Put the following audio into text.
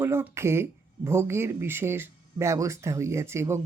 উপলক্ষে ভোগের বিশেষ ব্যবস্থা হইয়াছে এবং।